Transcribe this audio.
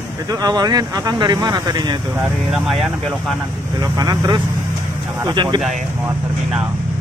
Itu awalnya Akang dari mana tadinya itu? Dari Ramayana belok kanan. Belok kanan terus yang arah hujan gede mau terminal.